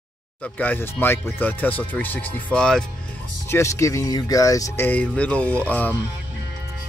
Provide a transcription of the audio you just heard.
What's up, guys? It's Mike with Tesla 365. Just giving you guys a little